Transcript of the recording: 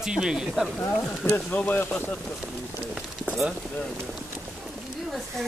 Тиймеген. Здесь новая посадка. Да? Да, да.